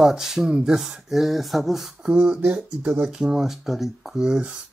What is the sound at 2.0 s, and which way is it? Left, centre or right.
Speech, centre.